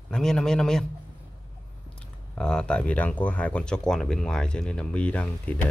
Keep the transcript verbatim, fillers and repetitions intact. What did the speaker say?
Nằm yên, nằm yên, nằm yên. À, tại vì đang có hai con chó con ở bên ngoài cho nên là My đang thì để.